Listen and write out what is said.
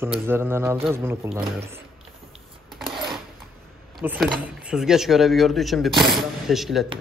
Bunu üzerinden alacağız. Bunu kullanıyoruz. Bu süzgeç görevi gördüğü için bir problem teşkil etmiyor.